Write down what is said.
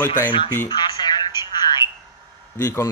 I tempi di